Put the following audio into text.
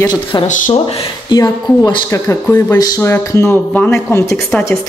Держит хорошо. И окошко, какое большое окно в ванной комнате. Кстати,